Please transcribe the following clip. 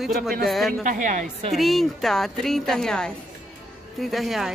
Por apenas moderno. R$ 30, Sani. 30 reais. R$ 30.